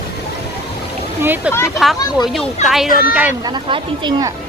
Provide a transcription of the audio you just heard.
นี่ตึกที่พักโหอยู่ไกลเดินไกลเหมือนกันนะคะ จริงๆอ่ะ